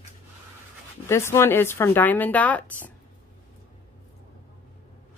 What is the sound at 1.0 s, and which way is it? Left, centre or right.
Speech, centre.